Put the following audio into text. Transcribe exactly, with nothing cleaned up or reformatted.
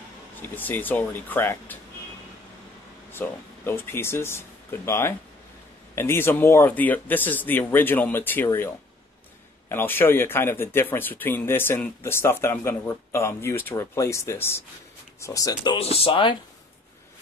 So you can see it's already cracked. So those pieces, goodbye. And these are more of the, this is the original material. And I'll show you kind of the difference between this and the stuff that I'm gonna re-, um, use to replace this. So I'll set those aside.